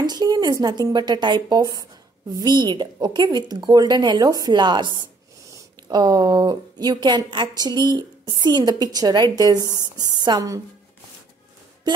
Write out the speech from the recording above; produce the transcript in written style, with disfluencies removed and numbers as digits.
Dandelion is nothing but a type of weed, okay, with golden yellow flowers. You can actually see in the picture, right? There's some